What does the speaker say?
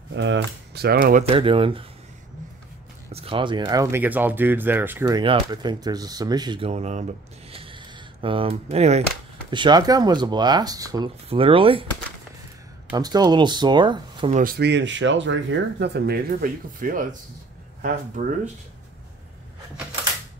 So I don't know what they're doing that's causing it. I don't think it's all dudes that are screwing up. I think there's some issues going on. But anyway, the shotgun was a blast, literally. I'm still a little sore from those 3-inch shells right here. Nothing major, but you can feel it. It's half bruised.